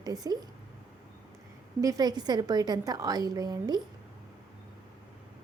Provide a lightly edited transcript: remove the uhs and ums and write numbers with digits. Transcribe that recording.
పెట్టేసి డీప్ ఫ్రైకి సరిపోయేటంత ఆయిల్ వేయండి.